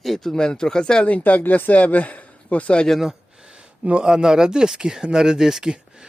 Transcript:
І тут в мене трохи зелень так для себе посадено. Ну, а на радиски.